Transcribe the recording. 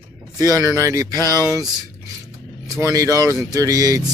390 pounds, $20.38.